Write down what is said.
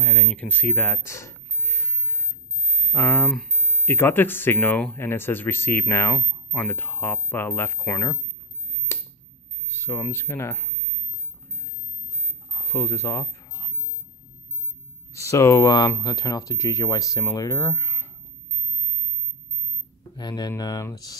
And then you can see that it got the signal and it says receive now on the top left corner. So I'm just gonna close this off. So I'm gonna turn off the JJY simulator. And then let's